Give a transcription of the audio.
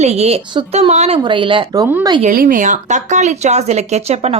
சுத்தமான முறையில ரொம்ப எளிமையா தக்காளி சாஸ் இல்ல கெச்சப்ப.